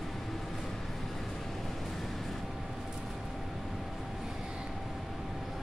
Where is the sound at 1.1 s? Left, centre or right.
Centre.